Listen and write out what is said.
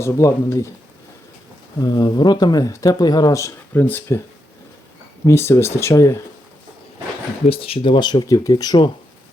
Обладнаний воротами, теплий гараж, в принципі, місця вистачає, вистачить для вашої автівки. Якщо